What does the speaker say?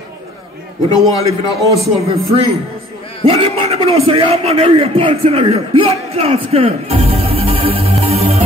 We don't want to live in a household for free. What the man them know say, yeah, man, they real pants in a real blood class girl.